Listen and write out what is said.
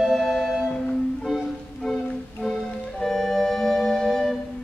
(no speech)